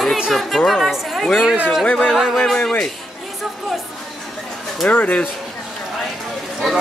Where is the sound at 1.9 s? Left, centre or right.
Centre.